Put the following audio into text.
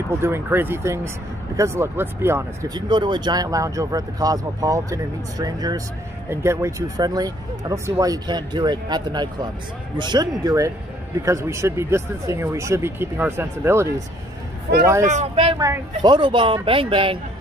People doing crazy things. Because look, let's be honest, if you can go to a giant lounge over at the Cosmopolitan and meet strangers and get way too friendly, I don't see why you can't do it at the nightclubs. You shouldn't do it because we should be distancing and we should be keeping our sensibilities. Photobomb, bang bang. Photobomb, bang bang.